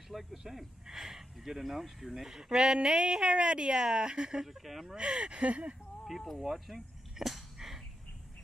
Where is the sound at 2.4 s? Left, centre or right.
Centre.